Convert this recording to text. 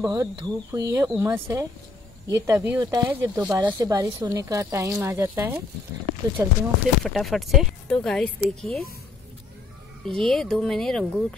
बहुत धूप हुई है, उमस है। ये तभी होता है जब दोबारा से बारिश होने का टाइम आ जाता है। तो चलती हूँ फिर फटाफट से। तो गाइस देखिए, ये दो मैंने रंगूर।